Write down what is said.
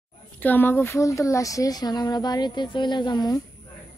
তো আমাকে ফুল তোলা শেষ, এখন আমরা বাড়িতে চলে যাবো।